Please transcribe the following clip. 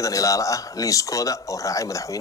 Ilaalo ah liiskooda oo raacay madaxweyne.